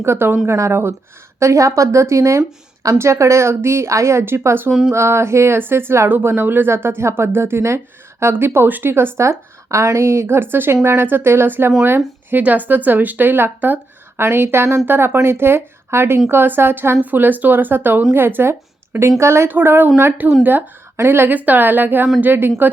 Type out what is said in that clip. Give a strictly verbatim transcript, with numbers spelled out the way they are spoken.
तळून घेणार आहोत. तर ह्या पद्धतीने आमच्याकडे अगदी आई आजीपासून हे असेच लाडू बनवले जातात. ह्या पद्धतीने अगदी पौष्टिक असतात आणि घरचं शेंगदाण्याचं तेल असल्यामुळे हे जास्त चविष्टही लागतात. आणि त्यानंतर आपण इथे हा डिंक असा छान फुलेस्तोवर असा तळून घ्यायचा आहे. डिंकालाही थोडा वेळ उन्हात ठेवून द्या आणि लगेच तळायला घ्या, म्हणजे डिंक.